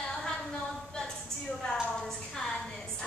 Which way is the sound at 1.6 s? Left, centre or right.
Centre.